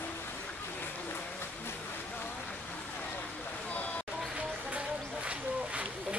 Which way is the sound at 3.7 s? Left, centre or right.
Left.